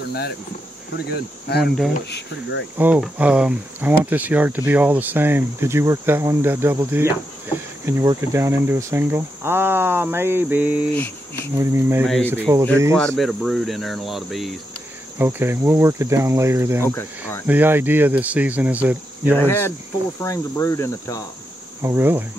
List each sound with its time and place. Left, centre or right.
0.9 s cricket: left
2.0 s speech: left
2.8 s speech: centre
12.9 s speech: centre
19.3 s cricket: centre
21.8 s speech: centre